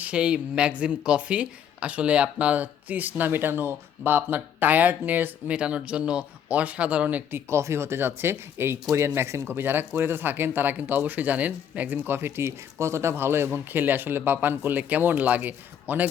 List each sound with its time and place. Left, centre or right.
0.0 s speech: centre